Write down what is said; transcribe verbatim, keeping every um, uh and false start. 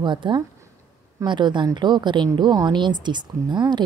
తర్వాత మరో దాంట్లో ఒక రెండు ఆనియన్స్ తీసుకున్నా.